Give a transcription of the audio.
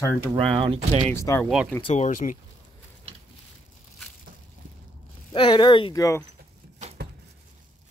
Turned around, he came, started walking towards me. Hey, there you go.